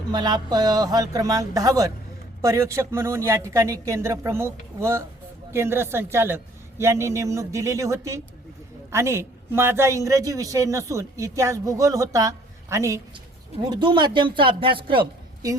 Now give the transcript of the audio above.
मला हॉल क्रमांक 10वर पर्यवेक्षक म्हणून या ठिकाणी केंद्र प्रमुख व केंद्र संचालक यांनी नेमणूक दिलेली होती आणि माझा इंग्रजी विषय नसून इतिहास भूगोल होता आणि उर्दू माध्यमचा अभ्यासक्रम.